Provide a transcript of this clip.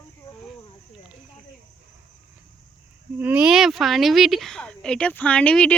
নিয়ে funny video, এটা funny video.